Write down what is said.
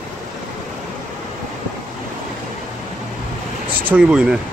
시청이 보이네.